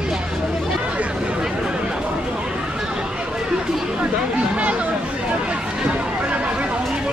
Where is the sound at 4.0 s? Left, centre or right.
Right.